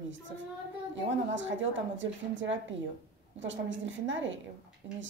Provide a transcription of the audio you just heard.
Месяцев. И он у нас ходил там на дельфинотерапию. Ну, потому что там есть дельфинарий, и не